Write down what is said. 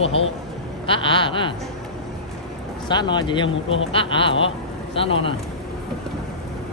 Hauv qab av na. Sab no ces yog mus rau hauv qab av os, sab no na.